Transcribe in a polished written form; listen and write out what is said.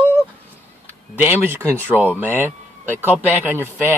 Damage control, man. Like, cut back on your fat.